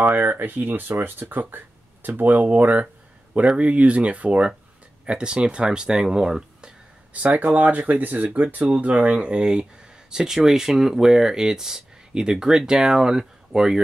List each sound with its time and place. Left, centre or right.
0.0 s speech: right; by 6.7 s centre
7.2 s speech: right; by 13.7 s centre